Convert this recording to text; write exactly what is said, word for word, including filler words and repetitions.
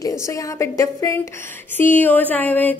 सो यहाँ पे डिफरेंट सी ई ओज आए हुए।